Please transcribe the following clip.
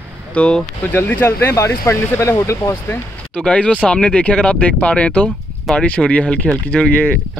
तो जल्दी चलते हैं, बारिश पड़ने से पहले होटल पहुंचते हैं। तो गाइज़ वो सामने देखिए, अगर आप देख पा रहे हैं तो बारिश हो रही है हल्की हल्की, जो ये।